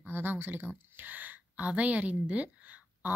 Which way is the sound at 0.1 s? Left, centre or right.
Right.